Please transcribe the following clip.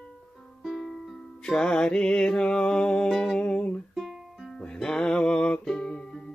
Tried it on when I walked in.